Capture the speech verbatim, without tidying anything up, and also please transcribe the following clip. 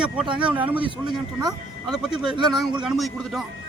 போட்டாங்க, அவனுடைய அனுமதி சொல்லுங்கன்னு சொன்னால் அதை பற்றி இல்லை, நாங்கள் உங்களுக்கு அனுமதி கொடுத்துட்டோம்.